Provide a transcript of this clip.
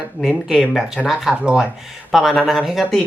เน้นเกมแบบชนะขาดลอย ประมาณนั้นนะครับเฮกเกอร์ตี้